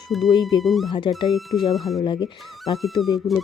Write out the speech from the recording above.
শুধু এই বেগুন ভাজাটাই একটু যা ভালো লাগে, বাকি তো বেগুনের।